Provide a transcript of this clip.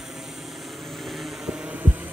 (no speech)